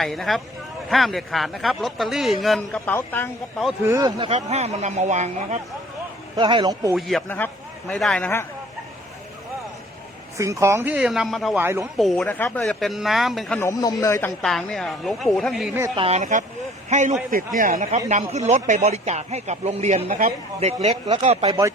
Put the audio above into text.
นะครับ ห้ามเด็ดขาดนะครับลอตเตอรี่เงินกระเป๋าตังค์กระเป๋าถือนะครับ ห้ามมานำมาวางนะครับ เพื่อให้หลวงปู่เหยียบนะครับ ไม่ได้นะฮะ สิ่งของที่นำมาถวายหลวงปู่นะครับไม่ว่าจะเป็นน้ำเป็นขนมนมเนยต่างๆเนี่ยหลวงปู่ท่านมีเมตตานะครับ ให้ลูกศิษย์เนี่ยนะครับนำขึ้นรถไปบริจาคให้กับโรงเรียนนะครับ เด็กเล็กแล้วก็ไปบริ